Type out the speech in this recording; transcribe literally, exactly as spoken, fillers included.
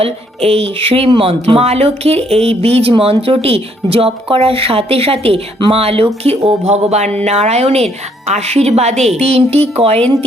এই শ্রীম মন্ত্র। মা লক্ষ্মীর এই বীজ মন্ত্রটি জপ করার সাথে সাথে মা লক্ষ্মী ও ভগবান নারায়ণের আশীর্বাদে তিনটি কয়েন।